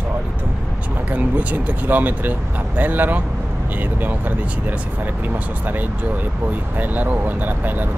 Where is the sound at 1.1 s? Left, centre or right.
Right.